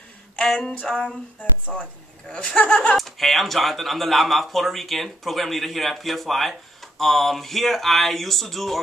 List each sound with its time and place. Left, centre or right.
0.4 s speech: centre
3.0 s speech: centre